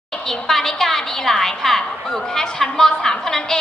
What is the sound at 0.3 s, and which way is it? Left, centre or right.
A woman's voice, centre.